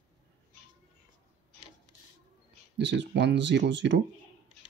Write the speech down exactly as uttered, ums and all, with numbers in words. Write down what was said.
This is one zero zero.